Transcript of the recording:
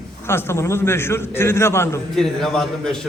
Kastamonumuz meşhur. Tridine bandım. Tridine bandım meşhur.